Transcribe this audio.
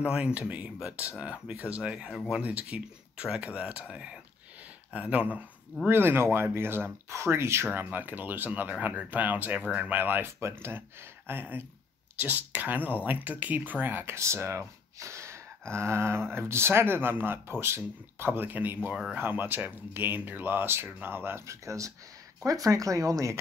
Annoying to me, but because I wanted to keep track of that, I don't really know why, because I'm pretty sure I'm not going to lose another 100 pounds ever in my life, but I just kind of like to keep track. So I've decided I'm not posting public anymore how much I've gained or lost and all that, because quite frankly, only a